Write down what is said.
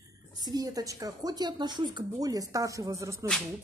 Светочка, хоть и отношусь к более старшей возрастной группе,